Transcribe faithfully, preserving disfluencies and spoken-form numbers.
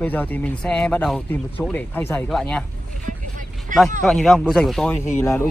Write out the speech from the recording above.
Bây giờ thì mình sẽ bắt đầu tìm một chỗ để thay giày các bạn nha. Đây, các bạn nhìn thấy không? Đôi giày của tôi thì là đôi.